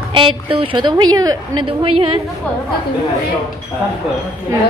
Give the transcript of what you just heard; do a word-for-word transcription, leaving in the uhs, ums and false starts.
Ê, tu số tôi hơi dư, nên tôi hơi dư. Ừ.